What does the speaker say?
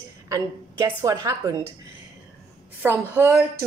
And guess what happened? From her to